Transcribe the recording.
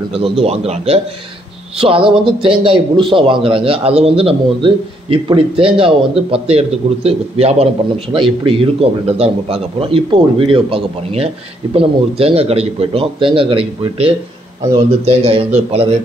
அப்படின்றத வந்து வாங்குறாங்க. ஸோ அதை வந்து தேங்காய் முழுசாக வாங்குறாங்க. அதை வந்து நம்ம வந்து இப்படி தேங்காவை வந்து பத்தை எடுத்து கொடுத்து வியாபாரம் பண்ணோம்னு சொன்னால் எப்படி இருக்கும் அப்படின்றத நம்ம பார்க்க போகிறோம். இப்போ ஒரு வீடியோ பார்க்க போகிறீங்க. இப்போ நம்ம ஒரு தேங்காய் கடைக்கு போயிட்டோம். தேங்காய் கடைக்கு போயிட்டு அங்கே வந்து தேங்காய் வந்து பல ரேட்.